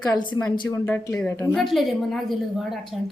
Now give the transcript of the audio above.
కలిసి మంచిగా ఉండట్లేదట. ఉండట్లేదేమో, నాకు తెలియదు. వాడు అట్లా.